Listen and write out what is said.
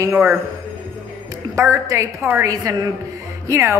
Or birthday parties and, you know,